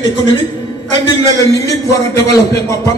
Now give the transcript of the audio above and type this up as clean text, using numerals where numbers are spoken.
Économique andil na la ni nit war a développer boppam.